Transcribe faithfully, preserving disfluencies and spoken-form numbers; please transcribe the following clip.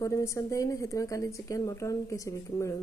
Permission ଦେଇନି, ସେଥିପାଇଁ କାଲି ଚିକେନ୍ ମଟନ୍ କିଛି ବି ମିଳୁନି।